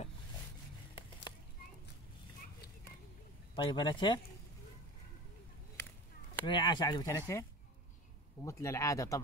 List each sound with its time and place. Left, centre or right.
3.5 s speech: centre
6.4 s speech: centre
8.5 s speech: centre